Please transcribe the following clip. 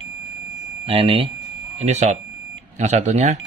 Nah, ini short. Yang satunya.